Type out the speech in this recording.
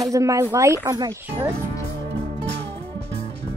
Because of my light on my shirt.